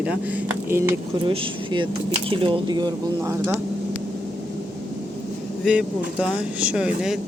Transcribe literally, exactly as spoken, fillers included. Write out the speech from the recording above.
Lira elli kuruş fiyatı, bir kilo oluyor bunlarda. Ve burada şöyle.